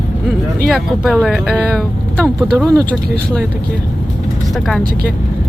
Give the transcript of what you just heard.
Як купили, там подаруночок йшли такі стаканчики.